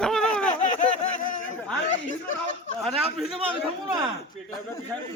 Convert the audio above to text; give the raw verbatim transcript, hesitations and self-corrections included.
अरे इथं राव- अरे आपण इथं मागं थांबू ना.